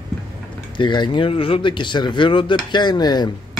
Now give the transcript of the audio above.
Τηγανίζονται και σερβίρονται. Ποια είναι